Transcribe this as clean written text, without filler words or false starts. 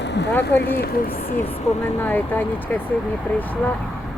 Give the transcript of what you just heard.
Так олійку всі вспоминають. Анічка сьогодні прийшла.